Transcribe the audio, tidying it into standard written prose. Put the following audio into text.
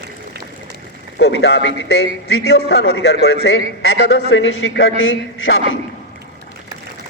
কবিতা আবৃত্তিতে তৃতীয় স্থান অধিকার করেছে একাদশ শ্রেণীর শিক্ষার্থী সাফি।